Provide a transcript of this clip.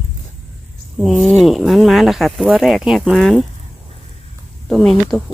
นี่ มันมาแล้วค่ะ ตัวแรกแหกมัน ตัวแม่หรือตัวผู้